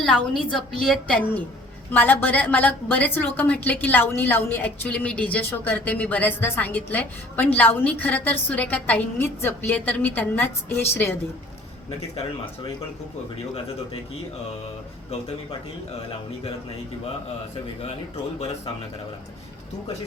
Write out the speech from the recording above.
लावणी जपली आहे त्यांनी. मला बरेच लोक म्हटले की लावणी लावणी, ॲक्च्युली मी DJ show करते, मी बऱ्याचदा सांगितलंय, पण लावणी खरं तर सुरेखा ताईंनीच जपली आहे, तर मी त्यांनाच हे श्रेय देईन. नक्कीच, कारण मागच्या वेळी पण खूप व्हिडिओ गाजत होते की गौतमी पाटील लावणी करत नाही किंवा असं वेगळं आणि ट्रोल बरंच सामना करावा लागतो. तू कशी